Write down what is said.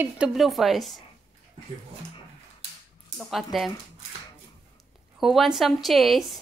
To Blue first. Look at them. Who wants some cheese?